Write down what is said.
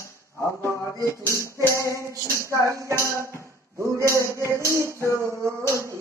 আমার কি প্রেম শিখাইয়া দূরে গেলি চলিয়া।